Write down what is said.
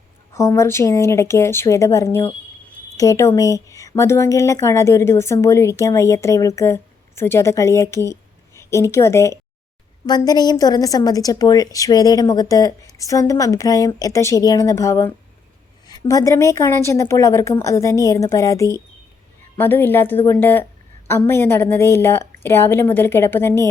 Homework ചെയ്യുന്നതിനിടയ്ക്ക് Shweta പറഞ്ഞു. കേട്ടോ ഉമ്മേ, മധുവങ്കിളിനെ കാണാതെ ഒരു ദിവസം പോലും ഇരിക്കാൻ വയ്യത്ര ഇവൾക്ക്. സുജാത കളിയാക്കി. എനിക്കും അതെ. വന്ദനയും തുറന്ന് സമ്മതിച്ചപ്പോൾ ശ്വേതയുടെ മുഖത്ത് സ്വന്തം അഭിപ്രായം എത്ര ശരിയാണെന്ന ഭാവം. ഭദ്രമയെ കാണാൻ ചെന്നപ്പോൾ അവർക്കും അതുതന്നെയായിരുന്നു പരാതി. മധു ഇല്ലാത്തതുകൊണ്ട് അമ്മ ഇന്ന് നടന്നതേയില്ല. രാവിലെ മുതൽ കിടപ്പ് തന്നെയായിരുന്നു.